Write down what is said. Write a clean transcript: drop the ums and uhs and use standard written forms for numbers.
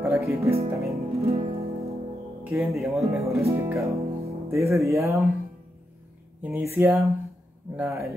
Para que pues también queden, digamos, mejor explicado. Entonces sería, inicia